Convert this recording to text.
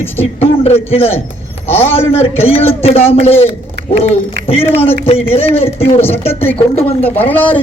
62 கீழே ஆளுநர் கையெழுத்திடாமலே ஒரு தீர்மானத்தை நிறைவேற்றி ஒரு சட்டத்தை கொண்டு வந்த வரலாறு.